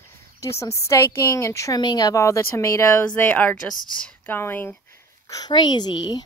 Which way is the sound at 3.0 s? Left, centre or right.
Left.